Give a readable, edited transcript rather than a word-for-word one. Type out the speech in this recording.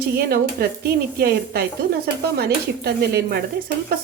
ನಾವು ಪ್ರತಿನಿತ್ಯ ಇರ್ತಾಯಿತ್ತು. ನಾನು ಸ್ವಲ್ಪ ಮನೆ ಶಿಫ್ಟ್ ಆದಮೇಲೆ ಏನು ಮಾಡಿದೆ, ಸ್ವಲ್ಪ.